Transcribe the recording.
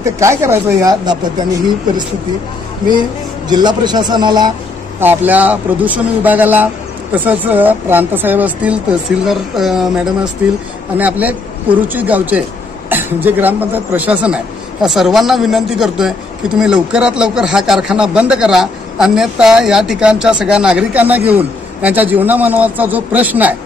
ते काय करायचं या दाम्पत्याने ही परिस्थिती. मी जिल्हा प्रशासनाला, आपल्या प्रदूषण विभागाला, तसंच प्रांतसाहेब असतील, तहसीलदार मॅडम असतील आणि आपले कोरोची गावचे जे ग्रामपंचायत प्रशासन आहे त्या सर्वांना विनंती करतोय की तुम्ही लवकरात लवकर हा कारखाना बंद करा, अन्यथा या ठिकाणच्या सगळ्या नागरिकांना घेऊन त्यांच्या जीवनामानवाचा जो प्रश्न आहे.